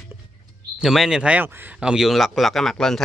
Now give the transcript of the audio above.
Rồi mấy anh em thấy không? Ông Dương lật lật cái mặt lên.